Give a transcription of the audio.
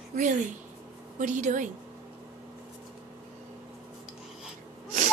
Really? What are you doing?